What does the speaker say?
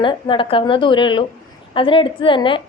നടക്കാവുന്ന ദൂരമേ ഉള്ളൂ. അതിനടുത്ത് തന്നെ.